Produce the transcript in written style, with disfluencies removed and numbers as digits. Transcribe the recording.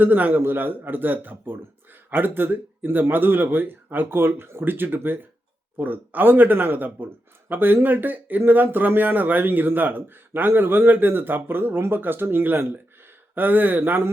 நாங்கள் முதலாவது அடுத்தது தப்பணும். அடுத்தது இந்த மதுவில் போய் ஆல்கோஹால் குடிச்சிட்டு போய் போகிறது, அவங்ககிட்ட நாங்கள் தப்பணும். அப்போ எங்கள்கிட்ட என்னதான் திறமையான டிரைவிங் இருந்தாலும் நாங்கள் இவங்கள்ட்ட இருந்து தப்புறது ரொம்ப கஷ்டம் இங்கிலாந்தில். அதாவது நான்.